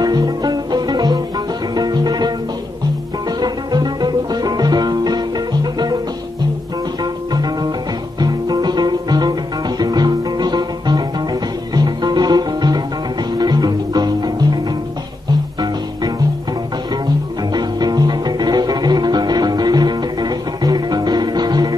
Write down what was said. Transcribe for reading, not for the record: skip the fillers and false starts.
(no speech)